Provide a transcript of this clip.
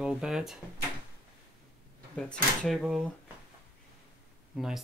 Bed, bedside table, nice.